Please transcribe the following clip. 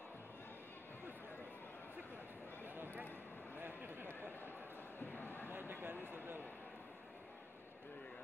Ναι. Να και καλή στο τέλος.